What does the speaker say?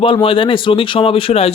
Football ময়দানে শ্রমিক সমাবেশের আয়োজন।